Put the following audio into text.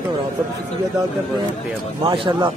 और आपका भी शुक्रिया अदा करते हैं। माशाअल्लाह।